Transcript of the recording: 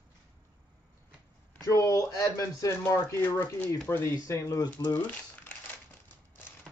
Joel Edmundson, marquee rookie for the St. Louis Blues.